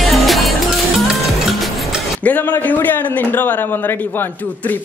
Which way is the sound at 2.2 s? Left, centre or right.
Left.